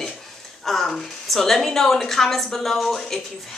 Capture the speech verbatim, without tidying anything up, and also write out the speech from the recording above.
Um, so let me know in the comments below if you've